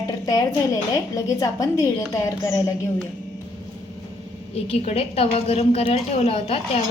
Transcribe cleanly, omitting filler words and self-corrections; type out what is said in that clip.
Batter तयार झालेलं आहे. लगेच आपण धिरडे तयार करायला घेऊया. एकीकडे तवा गरम करायला ठेवला होता, त्यावर.